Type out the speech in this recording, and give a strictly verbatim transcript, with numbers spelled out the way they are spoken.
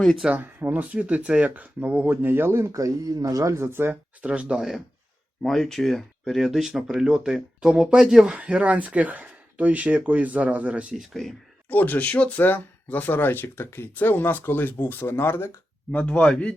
Воно світиться як новогодня ялинка і, на жаль, за це страждає, маючи періодично прильоти то мопедів іранських, то ще якоїсь зарази російської. Отже, що це за сарайчик такий? Це у нас колись був свинарник на два відділи.